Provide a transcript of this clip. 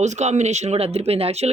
Blouse combination కూడా అదిరిపోయింది. Actual.